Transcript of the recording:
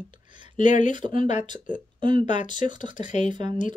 Leer liefde onbaatzuchtig te geven, niet.